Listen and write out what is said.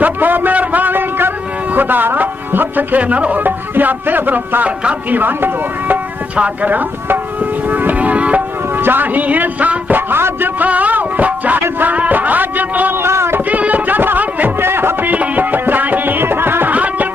ته پوءِ مهرباني ڪر خدارا هٿ کي نه روڪ، اها تيز رفتار ڪاٿي وانگيندو. ڇا ڪريان؟ چاهين سان حاجتو، چاهين سان حاجتو تاڪي جنا ٿي حبيب، چاهين سان.